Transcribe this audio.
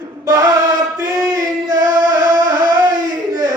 বাতি নাই রে।